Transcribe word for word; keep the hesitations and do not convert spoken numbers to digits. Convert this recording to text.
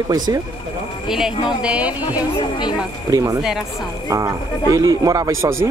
Conhecia? Ele é irmão dele e eu sou prima. Prima, né? Consideração. Ah, ele morava aí sozinho?